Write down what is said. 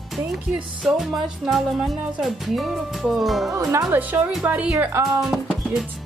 Thank you so much, Nala. My nails are beautiful. Oh, Nala, show everybody your.